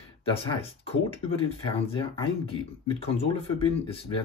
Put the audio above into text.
Das heißt, Code über den Fernseher eingeben. Mit Konsole verbinden, es werden